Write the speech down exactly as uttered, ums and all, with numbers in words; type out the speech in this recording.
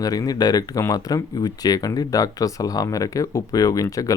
జరిగింది. డైరెక్ట్గా మాత్రం యూజ్ చేయకండి, డాక్టర్ సలహా మేరకే ఉపయోగించగలరు.